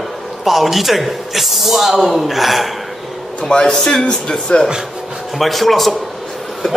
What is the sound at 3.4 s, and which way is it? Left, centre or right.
Speech, left.